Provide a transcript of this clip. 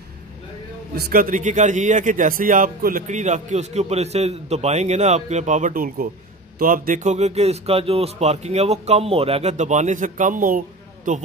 इसका तरीक़ेकार ये है कि जैसे ही आपको लकड़ी रख के उसके ऊपर इसे दबाएंगे ना आपके पावर टूल को, तो आप देखोगे कि इसका जो स्पार्किंग है वो कम हो रहा है। अगर दबाने से कम हो तो।